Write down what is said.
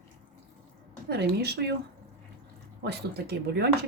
Перемішую. Ось тут такий бульйончик.